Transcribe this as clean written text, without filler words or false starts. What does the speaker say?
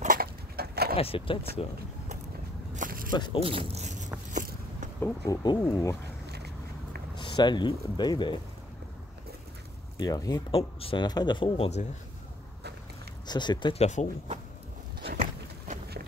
Ah, c'est peut-être ça. Oh! Oh, oh, oh! Salut, baby! Il n'y a rien. Oh, c'est une affaire de four, on dirait. Ça, c'est peut-être le four.